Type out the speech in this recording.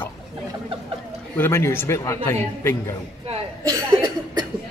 With a menu, it's a bit like playing bingo.